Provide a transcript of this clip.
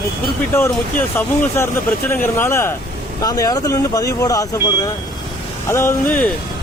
குறிப்பிட்ட ஒரு முக்கிய சமூக சார்ந்த பிரச்சனைங்கிறதுனால நான் அந்த இடத்துல நின்று பதிவு போட ஆசைப்படுறேன். அதாவது வந்து